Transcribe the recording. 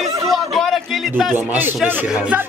Isso agora que ele tá se Dudu amassou nesse round. Sabe?